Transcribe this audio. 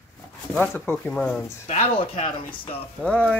Lots of Pokemons. Battle Academy stuff. Oh,